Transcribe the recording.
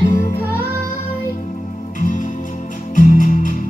เคย